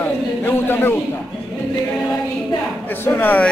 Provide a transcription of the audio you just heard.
Me gusta, me gusta. Es una